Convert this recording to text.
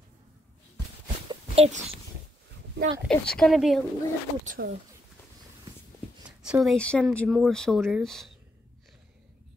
It's gonna be a little tough. So they send more soldiers.